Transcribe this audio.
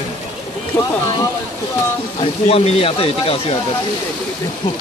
You put 1 minute after you take out see what happen.